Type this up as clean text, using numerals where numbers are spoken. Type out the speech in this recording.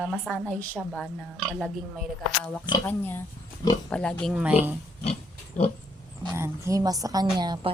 Masanay siya ba na palaging may naghahawak sa kanya, palaging may yan, himas sa kanya.